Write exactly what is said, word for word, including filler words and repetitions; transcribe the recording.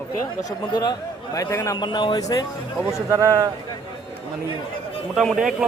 ওকে দর্শক বন্ধুরা, ভাই থেকে নাম্বার নেওয়া হয়েছে। অবশ্য যারা মানে মোটামুটি এক লক্ষ।